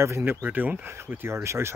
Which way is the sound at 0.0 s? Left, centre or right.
Right.